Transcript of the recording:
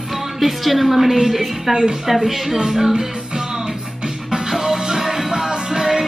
This gin and lemonade is very, very strong.